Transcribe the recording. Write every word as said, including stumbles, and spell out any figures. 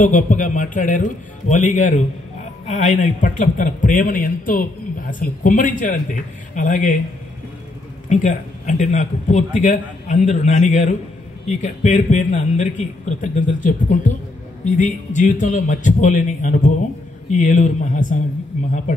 గొప్పగా మాట్లాడారు. వలీ గారు ఆయన పట్ల తన ప్రేమను ఎంతో అసలు కుమ్మరించారంతే. అలాగే ఇంకా అంటే నాకు పూర్తిగా అందరూ నానిగారు ఇక పేరు పేరున అందరికీ కృతజ్ఞతలు చెప్పుకుంటూ, ఇది జీవితంలో మర్చిపోలేని అనుభవం ఈ ఏలూరు మహాసం మహాప.